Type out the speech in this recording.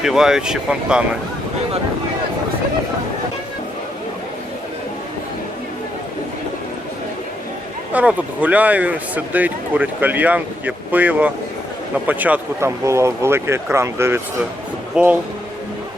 Співаючі фонтани. Народ тут гуляє, сидить, курить кальян, п'є пиво. На початку там було великий екран, дивиться футбол.